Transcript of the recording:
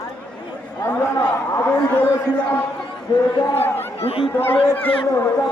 আমরা আগেই বলেছিলাম যে এটা দুটি দলের জন্য এটা।